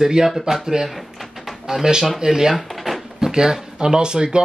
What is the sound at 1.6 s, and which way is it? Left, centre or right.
Speech, centre.